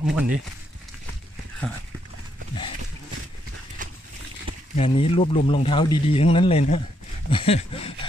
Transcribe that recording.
ม่วนดิ ครับ งานนี้รวบรวมรองเท้าดีๆทั้งนั้นเลยนะ